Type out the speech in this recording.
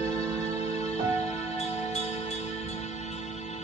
(no speech)